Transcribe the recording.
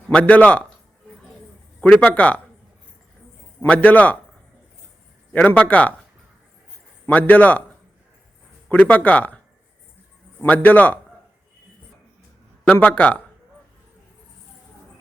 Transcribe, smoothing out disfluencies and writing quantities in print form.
మధ్యలో కుడిపక్క, మధ్యలో ఎడం పక్క, మధ్యలో కుడిపక్క, మధ్యలో ఎడం పక్క.